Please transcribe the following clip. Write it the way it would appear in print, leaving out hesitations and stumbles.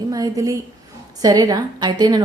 మైథిలి. సరేరా, అయితే నేను.